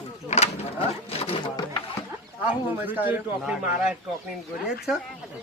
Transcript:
હા? આ હું મસ્કા ટોકની મારા ટોકની ગોળી. એ જ છે.